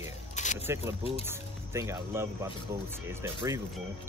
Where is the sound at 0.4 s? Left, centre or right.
Left.